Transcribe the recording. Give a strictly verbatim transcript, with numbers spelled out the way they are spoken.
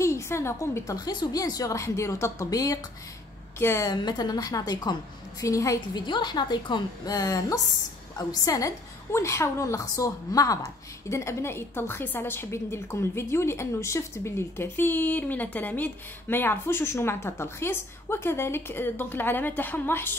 كيف نقوم بالتلخيص، و bien sûr راح نديروا تطبيق. مثلا راح نعطيكم في نهاية الفيديو راح نعطيكم آه، نص أو سند ونحاولوا نلخصوه مع بعض. إذا أبنائي التلخيص علاش حبيت ندير لكم الفيديو؟ لأنه شفت باللي الكثير من التلاميذ ما يعرفوش شنو معناتها التلخيص، وكذلك donc العلامات تاعهم ما.